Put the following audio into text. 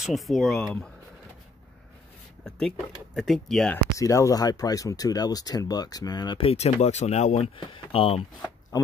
This one for I think, yeah. See, that was a high price one too. That was 10 bucks, man. I paid 10 bucks on that one. I'm